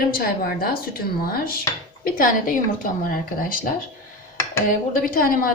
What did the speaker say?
Yarım çay bardağı sütüm var. Bir tane de yumurtam var arkadaşlar. Burada bir tane